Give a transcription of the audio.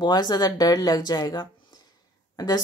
बहुत ज़्यादा डर लग जाएगा।